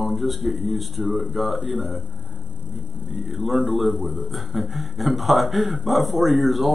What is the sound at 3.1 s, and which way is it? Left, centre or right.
Speech, centre.